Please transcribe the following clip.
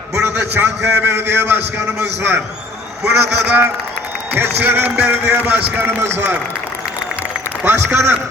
Burada Çankaya Belediye Başkanımız var. Burada da Keçiören Belediye Başkanımız var. Başkanım.